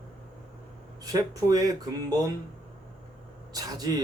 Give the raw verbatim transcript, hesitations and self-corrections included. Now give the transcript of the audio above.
셰프의 근본 자질.